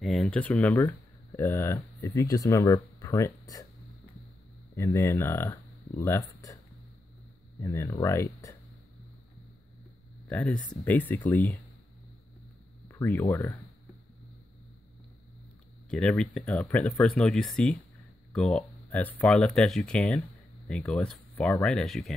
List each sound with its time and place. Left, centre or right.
0.0 s speech: centre
4.7 s speech: centre
7.6 s speech: centre
10.3 s speech: centre
12.8 s speech: centre
15.9 s speech: centre